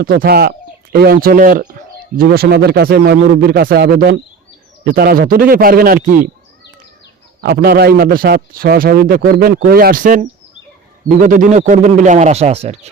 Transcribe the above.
তথা এই অঞ্চলের যুব সমাজের কাছে, ময় মুরব্বীর কাছে আবেদন যে তারা যতটুকু পারবেন আর কি আপনারা এই মাদ্রাসাত সহযোগিতা করবেন, কই আসছেন, বিগত দিনেও করবেন বলে আমার আশা আছে আর কি।